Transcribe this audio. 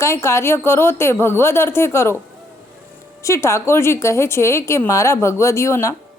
કાંઈ કાર્ય કરો તે ભગવદ અર્થે કરો. શ્રી ઠાકોરજી કહે છે કે મારા ભગવદીઓના.